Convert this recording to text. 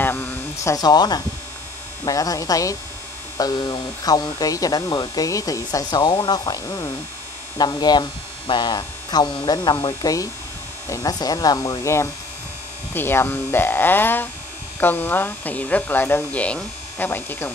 Sai số nè, bạn có thể thấy từ 0 kg cho đến 10 kg thì sai số nó khoảng 5 gram, và 0 đến 50 kg thì nó sẽ là 10 gram. Thì để cân á, thì rất là đơn giản, các bạn chỉ cần.